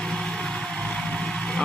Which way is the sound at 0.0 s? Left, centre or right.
Centre.